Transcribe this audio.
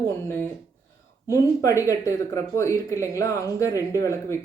ஒன்று, முன் படிக்கட்டு இருக்கிறப்போ இருக்கு இல்லைங்களா, அங்கே 2 விளக்கு வைக்கணும்.